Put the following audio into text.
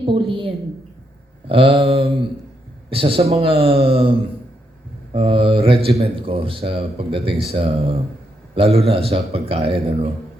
Pauline? Isa sa mga regimen ko sa pagdating sa, lalo na sa pagkain, ano,